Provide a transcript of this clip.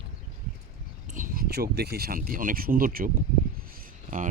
চোখ দেখেই শান্তি, অনেক সুন্দর চোখ। আর।